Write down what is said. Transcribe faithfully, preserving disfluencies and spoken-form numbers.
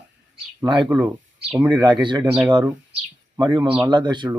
నాయకులు కొమ్మిడి రాకేష్ రెడ్డి అన్న గారు మరియు మా మండలాధ్యక్షులు.